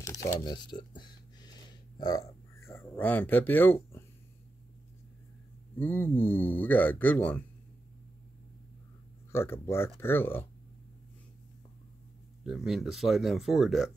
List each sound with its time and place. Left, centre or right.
0.0 s a sound: centre
5.8 s a man's voice: centre
9.3 s a man's voice: centre
12.4 s speech: centre